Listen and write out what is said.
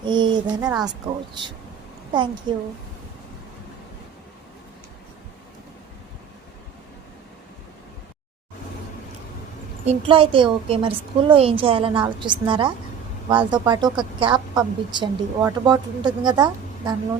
ఏదైనా రాసుకోవచ్చు. Thank you. ఇంట్లో అయితే ఓకే, మరి స్కూల్లో ఏం చేయాలని ఆలోచిస్తున్నారా? వాళ్ళతో పాటు ఒక క్యాప్ పంపించండి. వాటర్ బాటిల్ ఉంటుంది కదా, దానిలో.